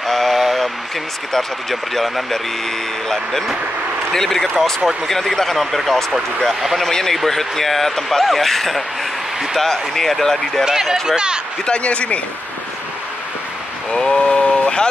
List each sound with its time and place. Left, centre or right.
0.0 s a sound: centre
1.3 s speech: centre
4.1 s speech: centre
6.6 s speech: centre
6.9 s speech: centre
10.6 s speech: centre
11.6 s a man's voice: left
13.9 s speech: centre